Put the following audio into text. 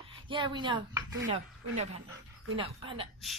Yeah, we know. We know. We know, Panda. We know, Panda. Shh.